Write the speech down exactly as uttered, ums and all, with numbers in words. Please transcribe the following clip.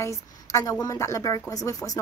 And the woman that Laberrick was with was not.